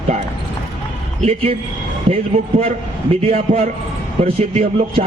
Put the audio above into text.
है, लेकिन फेसबुक पर, मीडिया पर प्रसिद्धि हम लोग।